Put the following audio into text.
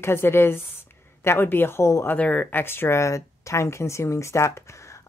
Because it is, that would be a whole other extra time-consuming step.